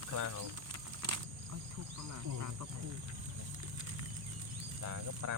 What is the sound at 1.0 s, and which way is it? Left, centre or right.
Insect, right.